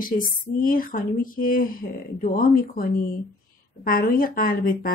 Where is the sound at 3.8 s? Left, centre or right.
Left.